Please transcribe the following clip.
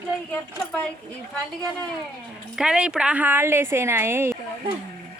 ఎట్లా బయట పండుగనే. కదా ఇప్పుడు ఆ హాలిడేస్ అయినాయి.